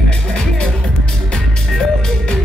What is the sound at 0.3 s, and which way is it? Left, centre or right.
Music, left.